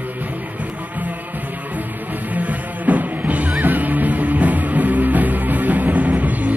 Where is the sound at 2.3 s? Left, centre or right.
Right.